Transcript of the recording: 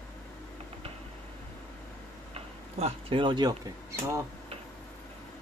哇，这个老几 OK，是吧？